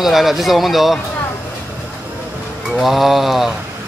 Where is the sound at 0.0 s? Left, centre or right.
Centre.